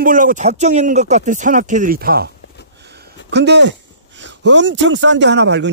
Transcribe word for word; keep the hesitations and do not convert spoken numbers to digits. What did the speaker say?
보려고 작정했는 것 같아, 산악회들이 다. 근데 엄청 싼 데 하나 발견.